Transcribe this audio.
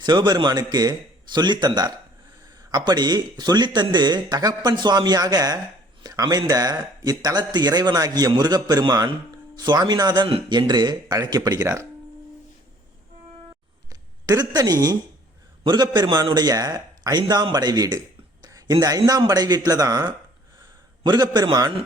சிவபெருமானுக்கு சொல்லித்தந்தார். அப்படி சொல்லித்தந்து தகப்பன் சுவாமியாக அமைந்த இத்தலத்து இறைவனாகிய முருகப்பெருமான் சுவாமிநாதன் என்று அழைக்கப்படுகிறார். திருத்தணி முருகப்பெருமானுடைய ஐந்தாம் படை வீடு. இந்த ஐந்தாம் படை வீட்டில் தான் முருகப்பெருமான்.